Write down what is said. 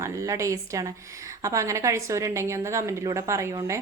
നല്ല ടേസ്റ്റാണ്. അപ്പോൾ അങ്ങനെ കഴിച്ചവരുണ്ടെങ്കിൽ ഒന്ന് കമൻറ്റിലൂടെ പറയുണ്ടേ.